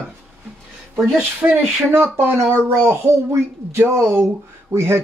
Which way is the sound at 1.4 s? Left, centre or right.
Right.